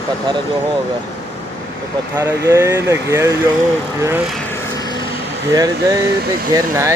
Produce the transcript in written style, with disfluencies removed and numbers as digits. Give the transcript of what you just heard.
પથારે જો હો હવે તો પથારે જઈને ઘેર જવો, ઘેર જઈ પછી ઘેર નાય.